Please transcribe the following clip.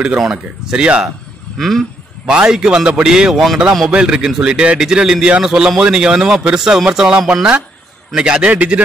எடுக்கிறோம் உனக்கு, சரியா? வாய்க்கு வந்தபடி உங்ககிட்ட தான் மொபைல் இருக்குன்னு சொல்லிட்டு டிஜிட்டல் இந்தியான்னு சொல்லும் போது நீங்கள் வந்து பெருசாக விமர்சனம்லாம் பண்ண, இன்னைக்கு அதே டிஜிட்டல்.